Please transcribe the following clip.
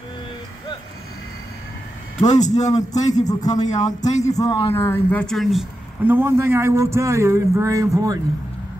Ladies and gentlemen, thank you for coming out. Thank you for honoring veterans. And the one thing I will tell you, and very important,